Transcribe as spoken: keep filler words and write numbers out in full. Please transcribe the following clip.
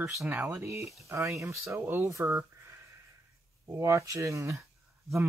Personality. I am so over watching the